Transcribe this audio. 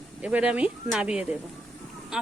এবারে আমি নামিয়ে দেব।